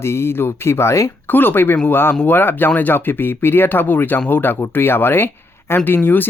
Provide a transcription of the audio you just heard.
သည်လို့ဖြေပါတယ်။ခုလိုပိတ်ပင်မှုကမူဝါဒအပြောင်းလဲကြောင့်ဖြစ်ပြီး PDF ထောက်ပို့တွေကြောင့်မဟုတ်တာကိုတွေ့ရပါတယ်။ MT News။